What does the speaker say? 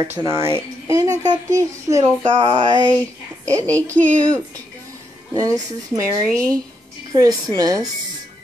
Tonight. And I got this little guy. Isn't he cute? And this is Merry Christmas.